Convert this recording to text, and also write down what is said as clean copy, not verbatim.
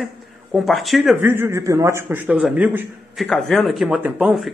Compartilha vídeo de hipnótico com os teus amigos, fica vendo aqui mó tempão, fica.